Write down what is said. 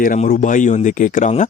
ரூபாய் வந்து கேட்குறாங்க.